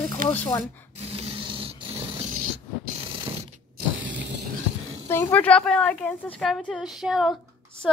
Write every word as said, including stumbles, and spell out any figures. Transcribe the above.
A close one. Thanks for dropping a like and subscribing to this channel. So.